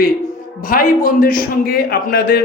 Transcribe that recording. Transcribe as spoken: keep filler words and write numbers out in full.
ভাই বোনদের সঙ্গে আপনাদের।